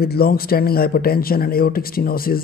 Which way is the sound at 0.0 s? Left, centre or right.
Left.